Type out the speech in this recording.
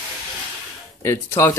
It's 12.